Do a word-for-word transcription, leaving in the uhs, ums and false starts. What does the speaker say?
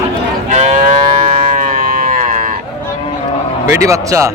বেটি বাচ্চা।